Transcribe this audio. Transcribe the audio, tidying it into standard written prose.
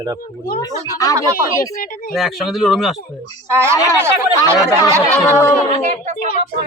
আরে একসঙ্গে দিলে ওরমই আসবে। হ্যাঁ। একটা করে।